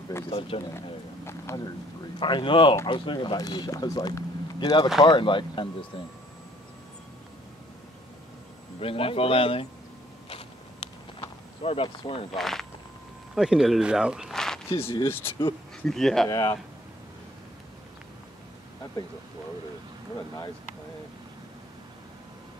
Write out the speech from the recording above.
Start turning. There you go. 103. I know. I was thinking about you. I was like, get out of the car and like. And this thing. Bring it in for landing. Sorry about the swearing, Bob. I can edit it out. He's used to. Yeah. Yeah. That thing's a floater. What a nice plane.